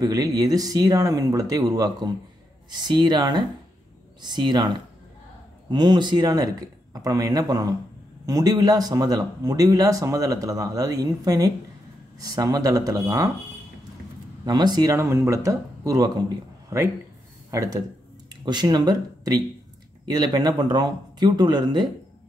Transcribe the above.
எது சீரான மின்புலத்தை உருவாக்கும்? சீரான, சீரான, மூணு சீரான இருக்குது. அப்போ நம்ம என்ன பண்ணணும்? முடிவிலா சமதளம், முடிவிலா சமதளத்தில் தான், அதாவது இன்ஃபைனைட் சமதளத்தில் தான் நம்ம சீரான மின்புலத்தை உருவாக்க முடியும். ரைட். அடுத்தது கொஷின் நம்பர் 3. இதில் இப்போ என்ன பண்ணுறோம்? Q2லேருந்து